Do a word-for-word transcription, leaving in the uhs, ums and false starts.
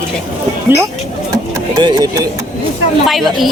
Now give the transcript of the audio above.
এগুলো এটা এটা ফাইভ।